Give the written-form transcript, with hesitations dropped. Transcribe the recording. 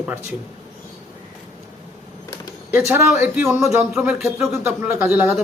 পারছেন। এছাড়াও এটি অন্য যন্ত্রমের ক্ষেত্রেও কিন্তু আপনারা কাজে লাগাতে।